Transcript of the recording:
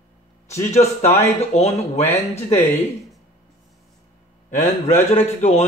Jesus died on Wednesday and resurrected on